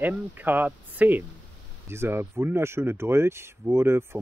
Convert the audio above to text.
MK10. Dieser wunderschöne Dolch wurde vom